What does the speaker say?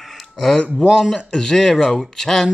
1 0 10.